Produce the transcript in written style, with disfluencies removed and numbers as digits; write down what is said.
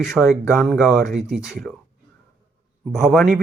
বিষয়ক গান গাওয়ার রীতি ছিল। ভবানী।